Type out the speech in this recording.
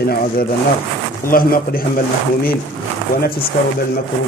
عذاب النار. اللهم اقض هم المهمومين ونفس كرب المكروبين.